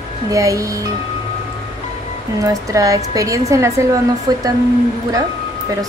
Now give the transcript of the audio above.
De ahí nuestra experiencia en la selva no fue tan dura, pero